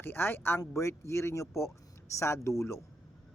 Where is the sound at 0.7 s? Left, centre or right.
Left.